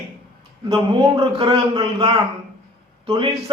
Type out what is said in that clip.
இந்த மூன்று கிரகங்கள் தான் தொழில்.